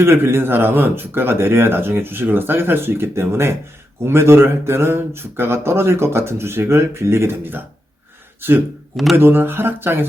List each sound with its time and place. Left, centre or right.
0.0 s speech: right